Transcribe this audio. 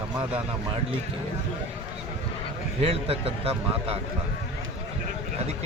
ಸಮಾಧಾನ ಮಾಡಲಿಕ್ಕೆ ಹೇಳ್ತಕ್ಕಂಥ ಮಾತಾಗ್ಬಾರ್ದು. ಅದಕ್ಕೆ.